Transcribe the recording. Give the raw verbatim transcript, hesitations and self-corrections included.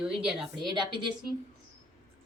ઈડિયાને આપણે એડ આપી દઈશું.